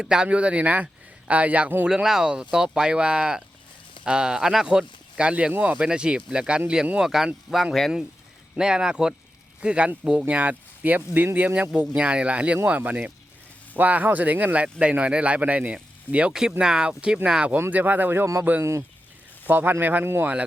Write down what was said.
ติดตามอยู่ตอนนี้นะ อยากฮู้เรื่องเล่าต่อไปว่า อนาคตการเลี้ยงงัวเป็นอาชีพ และการเลี้ยงงัวการวางแผนในอนาคตคือการปลูกหญ้าเตรียมดินเตรียมหยังปลูกหญ้านี่ล่ะเลี้ยงงัวบัดนี้ ว่าเฮาสิได้เงินหลายได้หน่อยได้หลายปานใดนี่เดี๋ยวคลิปหน้าผมจะพาท่านผู้ชมมาเบิ่ง พ่อพันธุ์แม่พันธุ์งัวแล้ว